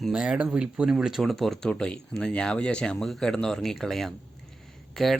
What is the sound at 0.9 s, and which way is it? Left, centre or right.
Speech, centre.